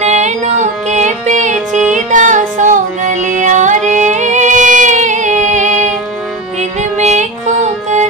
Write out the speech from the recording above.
नैनों के पेचीदा सौ गलियारे, इनमें खोकर।